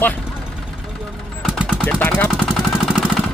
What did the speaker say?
มา7 ตันครับ